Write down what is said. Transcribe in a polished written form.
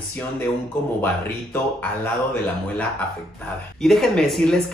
De un como barrito al lado de la muela afectada. Y déjenme decirles